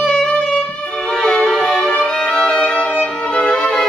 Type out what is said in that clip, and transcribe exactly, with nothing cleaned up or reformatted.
(no speech)